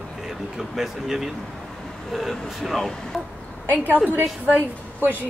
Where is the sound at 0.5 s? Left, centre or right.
Centre.